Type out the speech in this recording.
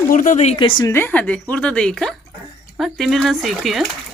Burada da yıka şimdi. Hadi burada da yıka. Bak Demir nasıl yıkıyor.